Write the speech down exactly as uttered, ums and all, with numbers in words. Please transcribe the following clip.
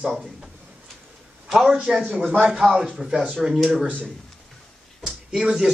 Consulting. Howard Shenson was my college professor in university. He was the